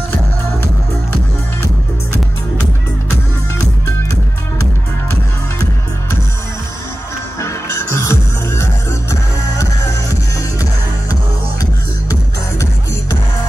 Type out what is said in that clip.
(no speech)